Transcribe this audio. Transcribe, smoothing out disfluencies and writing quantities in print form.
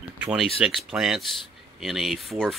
26 plants in a 4